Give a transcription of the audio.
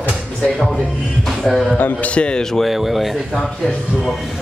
Mais ça a été enlevé. Un piège, ouais. C'était un piège, je vois.